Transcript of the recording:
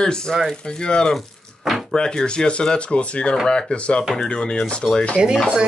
Right. I got them. Rack ears. Yeah, so that's cool. So you're going to rack this up when you're doing the installation. Anything.